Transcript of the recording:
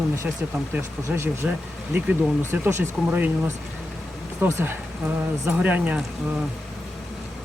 На щастя, там теж пожежі вже ліквідовано. У Святошинському районі у нас сталося загоряння.